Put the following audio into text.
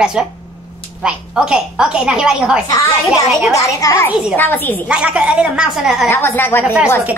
Wrestler. Right. Okay. Okay. Now you're riding a horse. Ah, you got it. You got it. That's easy though. That was easy. Like a little mouse on a That was not what it was.